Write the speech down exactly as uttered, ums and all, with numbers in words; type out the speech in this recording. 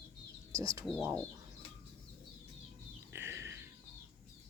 Just wow.